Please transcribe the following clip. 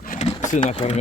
Psy nakarmione.